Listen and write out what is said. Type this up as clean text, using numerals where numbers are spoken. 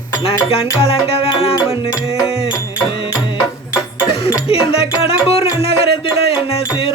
நான் கண் கலங்க வேணாம்னு இந்த கடம்பூர் நகரத்துல என்ன.